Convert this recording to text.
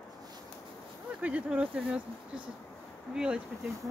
Ну, какой Дед Мороз тебе внес чуть-чуть вилочку тебе.